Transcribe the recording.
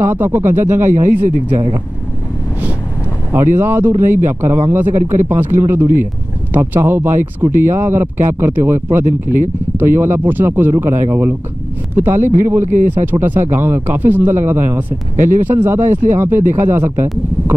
रहा तो आपको कंचनजंगा यहीं से दिख जाएगा। और ये ज़्यादा दूर नहीं भी, आपका रवांगला से करीब करीब 5 किलोमीटर दूरी है। तो आप चाहो बाइक, स्कूटी या अगर आप कैब करते हो पूरा दिन के लिए तो ये वाला पोर्शन आपको ज़रूर कराएगा वो लोग। पुताली भीड़ बोल के शायद छोटा सा गांव है, काफ़ी सुंदर लग रहा था यहाँ से। एलिवेशन ज़्यादा है इसलिए यहाँ पे देखा जा सकता है।